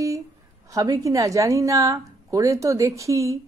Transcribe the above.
হবে কি না জানি না, করে তো দেখি।